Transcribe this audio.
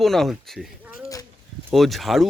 বোনা হচ্ছে? ও ঝাড়ু।